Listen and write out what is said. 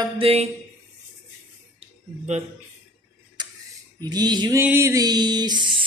Day. But it is what it is.